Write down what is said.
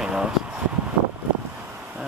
Lois.